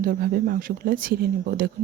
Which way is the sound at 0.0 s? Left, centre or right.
Right.